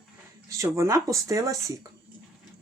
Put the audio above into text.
щоб вона пустила сік.